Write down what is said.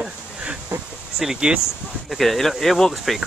Silly goose. Look at it, it walks pretty cool.